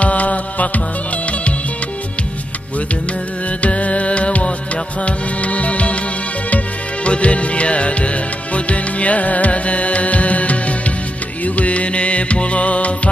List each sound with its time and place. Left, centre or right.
0.0 s music: left
3.6 s music: left
7.1 s music: left